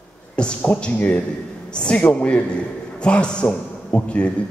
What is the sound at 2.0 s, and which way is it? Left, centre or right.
A man's voice, left.